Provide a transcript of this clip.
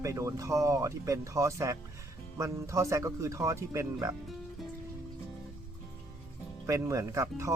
ไปโดนท่อที่เป็นท่อแซก มันท่อแซกก็คือท่อที่เป็นแบบ เป็นเหมือนกับท่อ